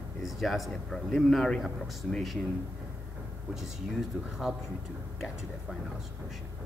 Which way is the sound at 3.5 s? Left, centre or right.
Centre.